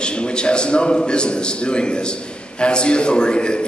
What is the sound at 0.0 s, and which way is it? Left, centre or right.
A man's voice, left.